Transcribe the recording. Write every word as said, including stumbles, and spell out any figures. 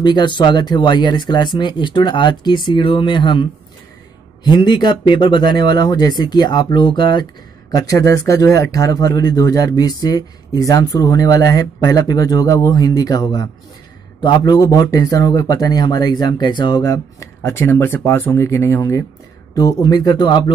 सभी का स्वागत है Y R S class में। स्टूडेंट, आज की इस वीडियो में हम हिंदी का पेपर बताने वाला हूं। जैसे कि आप लोगों का कक्षा दस का जो है अट्ठारह फरवरी दो हज़ार बीस से एग्ज़ाम शुरू होने वाला है। पहला पेपर जो होगा वो हिंदी का होगा। तो आप लोगों को बहुत टेंशन होगा, पता नहीं हमारा एग्ज़ाम कैसा होगा, अच्छे नंबर से पास होंगे कि नहीं होंगे। तो उम्मीद करता हूँ आप लोग।